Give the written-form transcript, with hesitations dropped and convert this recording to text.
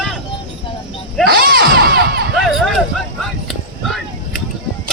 ఆ!